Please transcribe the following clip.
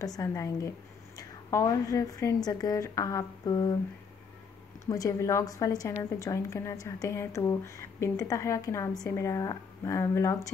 पसंद आएंगे। और फ्रेंड्स, अगर आप मुझे व्लॉग्स वाले चैनल पर ज्वाइन करना चाहते हैं तो बिनते ताहिरा के नाम से मेरा व्लॉग।